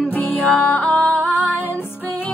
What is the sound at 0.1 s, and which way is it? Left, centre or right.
Music, left.